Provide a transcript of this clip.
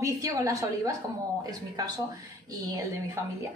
Vicio con las olivas, como es mi caso y el de mi familia.